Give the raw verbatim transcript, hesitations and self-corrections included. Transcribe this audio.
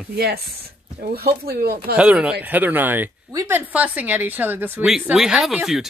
Yes. Hopefully we won't cause Heather and I, Heather and I, We've been fussing at each other this week. so We, we have a few